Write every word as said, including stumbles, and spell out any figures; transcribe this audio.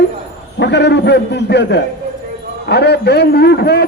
হকারের উপর দোষ দিয়ে দেয়। আরে ব্যাংক লুট হয়ে।